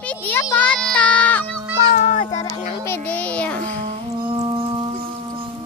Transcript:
Video foto. Jarak nang video.